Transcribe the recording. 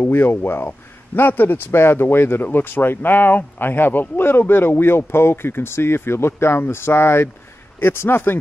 Wheel well. Not that it's bad the way that it looks right now. I have a little bit of wheel poke. You can see if you look down the side. It's nothing.